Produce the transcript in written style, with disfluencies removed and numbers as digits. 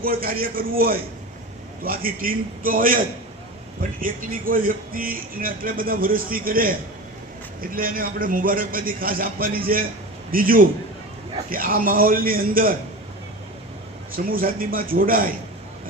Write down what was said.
કોઈ કાર્ય કરવું હોય તો આખી ટીમ તો હોય જ, પણ એકલી કોઈ વ્યક્તિ એને આટલા બધા વર્ષથી કરે એટલે એને આપણે મુબારકબાદી ખાસ આપવાની છે. બીજું કે આ માહોલની અંદર સમૂહ શાદીમાં જોડાય.